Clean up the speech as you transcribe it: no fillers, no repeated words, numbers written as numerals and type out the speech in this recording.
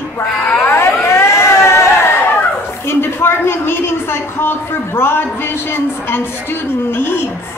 Right. In department meetings, I called for broad visions and student needs.